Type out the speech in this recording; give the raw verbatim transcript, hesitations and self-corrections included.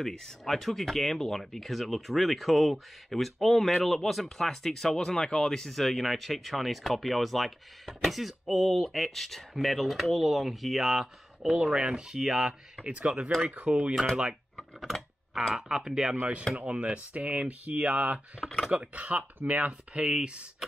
This. I took a gamble on it because it looked really cool. It was all metal, it wasn't plastic, so I wasn't like, oh, this is a, you know, cheap Chinese copy. I was like, this is all etched metal all along here, all around here. It's got the very cool, you know, like uh, up and down motion on the stand here. It's got the cup mouthpiece.